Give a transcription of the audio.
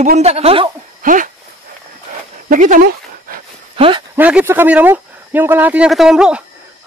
Bundak ako, bro. Ha? Nakita mo? Ha? Nahagip sa kamera mo? Yung kalahati ng katawan, bro.